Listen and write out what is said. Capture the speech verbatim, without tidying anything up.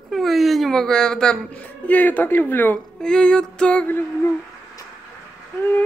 Ой, я не могу, я там, я ее так люблю. Я ее так люблю.